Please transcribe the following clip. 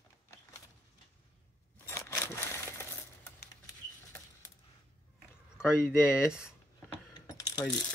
深入りです。深入り。